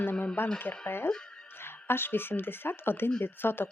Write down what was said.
Банкір.пл, аж 81%